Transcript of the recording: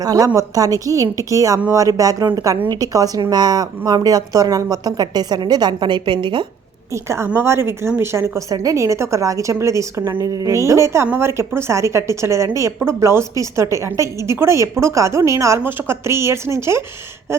అలా మొత్తానికి ఇంటికి అమ్మవారి బ్యాక్గ్రౌండ్కి అన్నిటికి కావాల్సిన మామిడి ఆకు తోరణాలు మొత్తం కట్టేశానండి. దాని పని అయిపోయిందిగా. ఇక అమ్మవారి విగ్రహం విషయానికి వస్తుంటే నేనైతే ఒక రాగి చెంబులో తీసుకున్నాను. నేనైతే అమ్మవారికి ఎప్పుడు శారీ కట్టించలేదండి, ఎప్పుడు బ్లౌజ్ పీస్ తోటి. అంటే ఇది కూడా ఎప్పుడూ కాదు, నేను ఆల్మోస్ట్ ఒక 3 ఇయర్స్ నుంచే.